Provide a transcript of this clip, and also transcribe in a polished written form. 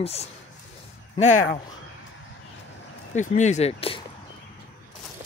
Now with music.